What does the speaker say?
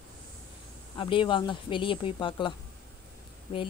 அப்படியே வாங்க வெளியே போய் பார்க்கலாம்.